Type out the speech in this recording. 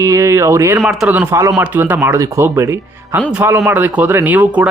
ಅವ್ರು ಏನು ಮಾಡ್ತಾರೋ ಅದನ್ನು ಫಾಲೋ ಮಾಡ್ತೀವಿ ಅಂತ ಮಾಡೋದಕ್ಕೆ ಹೋಗಬೇಡಿ. ಹಂಗೆ ಫಾಲೋ ಮಾಡೋದಕ್ಕೆ ಹೋದರೆ ನೀವು ಕೂಡ.